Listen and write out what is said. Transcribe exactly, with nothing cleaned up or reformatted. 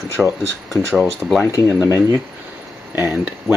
Control, this controls the blanking and the menu, and when